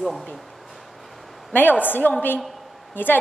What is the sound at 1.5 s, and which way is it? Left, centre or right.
A woman's voice, left.